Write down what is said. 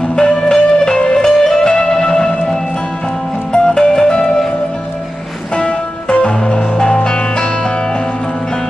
(no speech)